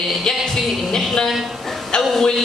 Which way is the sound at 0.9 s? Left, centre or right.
Centre.